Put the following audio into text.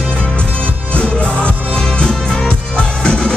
Too long.